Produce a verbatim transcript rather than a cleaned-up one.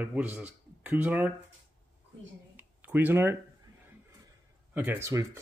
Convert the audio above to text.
What is this? Cuisinart? Cuisinart. Cuisinart? Okay, so we've